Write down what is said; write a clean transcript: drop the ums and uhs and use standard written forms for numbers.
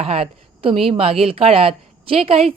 आहात. तुम्ही मागील काळात जे काही